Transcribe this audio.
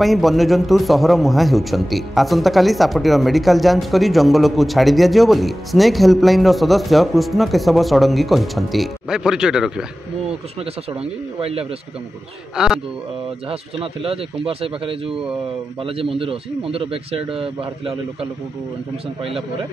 ପାଇଁ ବନ୍ୟଜନ୍ତୁ ସହର ମୁହାଁ ହେଉଛନ୍ତି। ଆସନ୍ତାକାଲି ସାପଟିର ମେଡିକାଲ ଯାଞ୍ଚ କରି ଜଙ୍ଗଲକୁ ଛାଡ଼ି ଦିଆଯିବ ବୋଲି ସ୍ନେକ୍ ହେଲ୍ପଲାଇନର ସଦସ୍ୟ କୃଷ୍ଣ କେଶବ ଷଡ଼ଙ୍ଗୀ କହିଛନ୍ତି। ଭାଇ, ପରିଚୟଟା ରଖିବା। ମୁଁ Krishna Keshab Sarangi, wild life rescue କାମ କରୁଛି। କିନ୍ତୁ ଯାହା ସୂଚନା ଥିଲା ଯେ କୁମ୍ଭାର ସାହି ପାଖରେ ଯେଉଁ ବାଲାଜୀ ମନ୍ଦିର ଅଛି, ମନ୍ଦିର ବ୍ୟାକ୍ ସାଇଡ଼୍ ବାହାରିଥିଲା ବୋଲି ଲୋକାଲ ଲୋକଠୁ ଇନଫର୍ମେସନ୍ ପାଇଲା ପରେ।